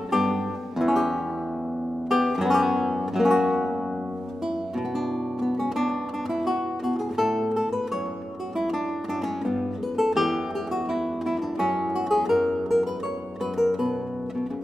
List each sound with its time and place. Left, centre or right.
0.1 s music: centre
2.0 s guitar: centre
5.4 s music: centre